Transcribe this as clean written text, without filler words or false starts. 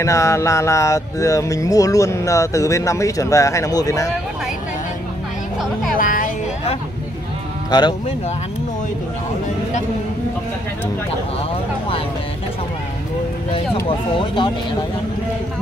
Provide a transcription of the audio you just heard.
Là mình mua luôn từ bên Nam Mỹ chuyển về hay là mua Việt Nam? Ở đâu? Không biết nữa, anh nuôi từ nhỏ lên chắc nhập ở nước ngoài về, thế xong là nuôi lên xong rồi phối cho đẻ rồi.